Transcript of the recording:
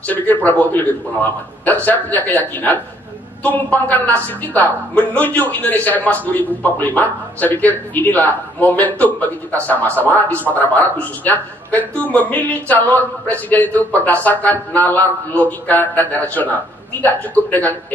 Saya pikir Prabowo itu lebih berpengalaman. Dan saya punya keyakinan, tumpangkan nasib kita menuju Indonesia Emas 2045, saya pikir inilah momentum bagi kita sama-sama di Sumatera Barat khususnya, tentu memilih calon presiden itu berdasarkan nalar, logika, dan rasional. Tidak cukup dengan